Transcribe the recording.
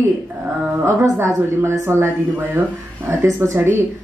अग्रज दाजुहरूले मलाई सल्लाह दिनुभयो। त्यस पछाडि।